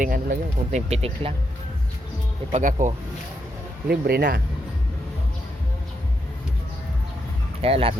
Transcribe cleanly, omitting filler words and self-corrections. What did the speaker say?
Ano lang yun, kunting pitik lang. Eh pag ako, libre na. Kaya lahat.